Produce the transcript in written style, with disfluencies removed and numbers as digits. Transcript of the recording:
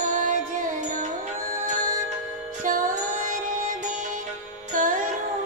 ಶಾರದೆ.